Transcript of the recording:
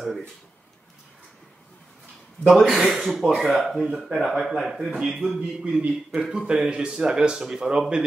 Dopodiché supporta l'intera pipeline 3D e 2D, quindi per tutte le necessità che adesso vi farò vedere.